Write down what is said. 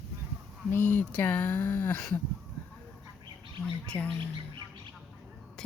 นี่จ้า นี่จ้า